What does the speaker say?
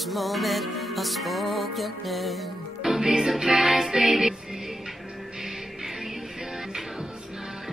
Moment I spoke your name. Don't be surprised, baby. Now you feel so small.